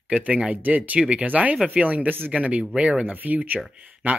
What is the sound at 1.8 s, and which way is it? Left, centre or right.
Speech, right.